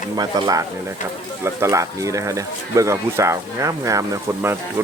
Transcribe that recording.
มาตลาดนี่แหละครับตลาดนี้นะฮะเนี่ยเบิ่งกับผู้สาวงามๆนะคนมา